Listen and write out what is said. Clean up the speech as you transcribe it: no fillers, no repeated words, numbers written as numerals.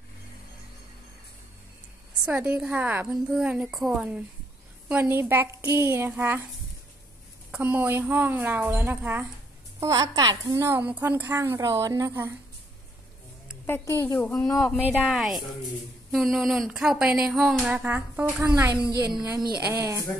สวัสดีค่ะเพื่อนๆทุกคน วันนี้แบ็กกี้นะคะ ขโมยห้องเราแล้วนะคะ เพราะว่าอากาศข้างนอกมันค่อนข้างร้อนนะคะ แบ็กกี้อยู่ข้างนอกไม่ได้ นู่นนู่นเข้าไปในห้องนะคะ เพราะว่าข้างในมันเย็นไงมีแอร์